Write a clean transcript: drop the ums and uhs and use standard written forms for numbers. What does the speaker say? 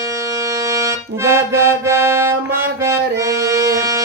ग ग ग म ग रे.